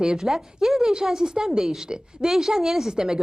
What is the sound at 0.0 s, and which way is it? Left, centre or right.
A woman's voice, centre.